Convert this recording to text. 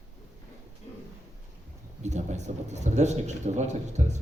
Witam Państwa bardzo serdecznie. Krzysztof Walczak, jeszcze raz.